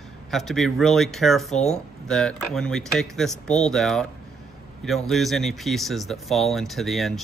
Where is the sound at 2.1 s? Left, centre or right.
Centre.